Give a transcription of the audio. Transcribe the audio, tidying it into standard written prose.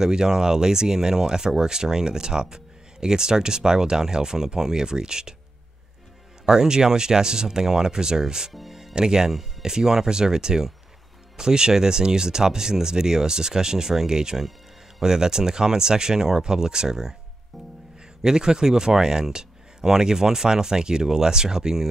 That we don't allow lazy and minimal effort works to reign at the top, it could start to spiral downhill from the point we have reached. Art in Geometry Dash is something I want to preserve, and again, if you want to preserve it too, please share this and use the topics in this video as discussions for engagement, whether that's in the comment section or a public server. Really quickly before I end, I want to give one final thank you to Aless for helping me.